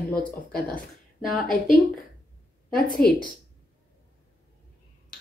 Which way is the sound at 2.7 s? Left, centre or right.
Left.